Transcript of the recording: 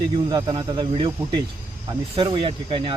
घेऊन जाताना त्याचा व्हिडिओ फुटेज आम्ही सर्व या ठिकाणी.